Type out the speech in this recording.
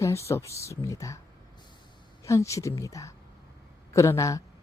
할 수 없습니다. 현실입니다. 그러나